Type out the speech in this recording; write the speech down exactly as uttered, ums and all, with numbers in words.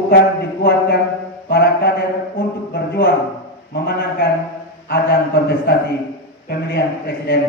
Dikuatkan para kader untuk berjuang memenangkan ajang kontestasi pemilihan presiden.